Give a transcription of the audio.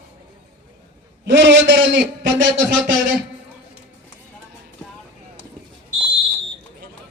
3-1ರಲ್ಲಿ ಪಂದ್ಯಾಟ ಸಾಗ್ತಾ ಇದೆ.